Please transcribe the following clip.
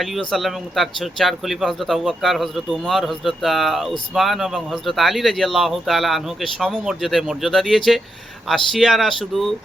আলাইহি ওয়াসাল্লাম এবং তার চার খলিফা হযরত আবু বকর, হযরত উমর, হযরত উসমান এবং হযরত আলী রাদিয়াল্লাহু তাআলা আনহুকে সমমর্যাদায় মর্যাদা দিয়েছে। আর শিয়ারা শুধু